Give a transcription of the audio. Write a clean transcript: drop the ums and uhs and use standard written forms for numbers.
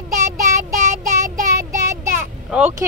Okay.